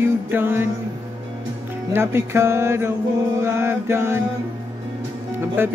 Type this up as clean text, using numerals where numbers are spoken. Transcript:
You've done, not because of what I've done, but